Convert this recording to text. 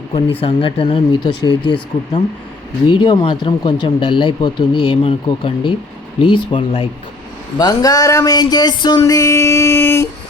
కొన్ని సంఘటనలు మీతో షేర్ చేసుకుంటున్నాం. వీడియో మాత్రం కొంచెం డల్ అయిపోతుంది, ఏమనుకోకండి. Please one like. బంగారం ఏం చేస్తుంది?